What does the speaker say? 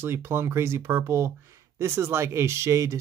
Plum Crazy Purple. This is like a shade